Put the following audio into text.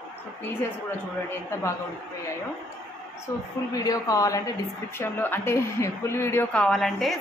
So pieces కూడా చూడండి ఎంత బాగా ఉడికిపోయాయో. So full video కావాలంటే డిస్క్రిప్షన్లో, అంటే ఫుల్ వీడియో కావాలంటే.